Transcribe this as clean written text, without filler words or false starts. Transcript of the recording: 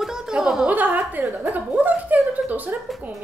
やっぱボーダー流行ってるんだ。なんかボーダー着てるとちょっとおしゃれっぽくも見